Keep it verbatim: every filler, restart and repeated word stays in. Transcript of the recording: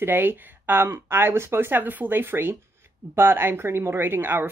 Today, um, I was supposed to have the full day free, but I'm currently moderating our